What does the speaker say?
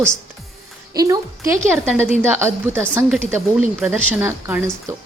ಇನ್ನು ಕೆಕೆಆರ್ ತಂಡದಿಂದ ಅದ್ಭುತ ಸಂಘಟಿತ ಬೌಲಿಂಗ್ ಪ್ರದರ್ಶನ ಕಾಣಿಸಿತು.